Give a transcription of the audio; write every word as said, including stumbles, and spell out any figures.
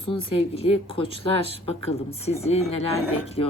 Sevgili koçlar, bakalım sizi neler bekliyor.